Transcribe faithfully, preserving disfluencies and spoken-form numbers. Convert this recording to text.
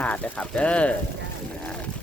าตินะครับเด้อ